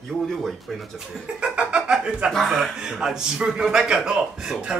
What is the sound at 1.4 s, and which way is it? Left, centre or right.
Speech, centre.